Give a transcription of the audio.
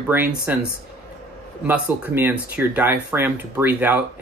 Brain sends muscle commands to your diaphragm to breathe out.